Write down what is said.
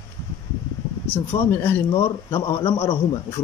صنفان من أهل النار لم أرهما. وفي.